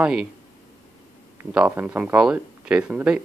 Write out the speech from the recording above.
Mahi. Dolphin, some call it, chasing the bait.